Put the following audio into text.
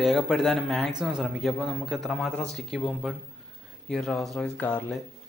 രേഖപ്പെടുത്താനും maximum ശ്രമിക്കുക. അപ്പോൾ നമുക്ക് എത്രമാത്രം സ്റ്റിക്കി ബോംബ് ഈ റോൾസ് റോയ്സ് കാറിൽ.